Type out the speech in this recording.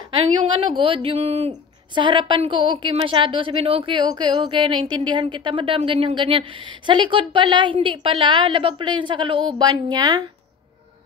Anong yung ano good, yung sa harapan ko okay masyado, sabihin okay, okay, okay, naintindihan kita madam, ganyan, ganyan. Sa likod pala, hindi pala, labag pala yun sa kalooban niya.